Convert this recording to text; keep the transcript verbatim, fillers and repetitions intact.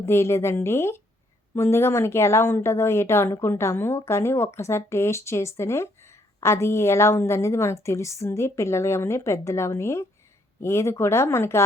లేదండి. ముందుగా మనకి ఎలా ఉంటుందో ఏటో అనుకుంటాము, కానీ ఒక్కసారి టేస్ట్ చేస్తేనే అది ఎలా ఉందనేది మనకు తెలుస్తుంది. పిల్లలు అవని పెద్దలు అవని ఏది కూడా మనకి.